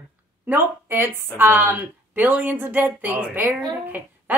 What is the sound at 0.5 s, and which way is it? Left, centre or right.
Speech, right.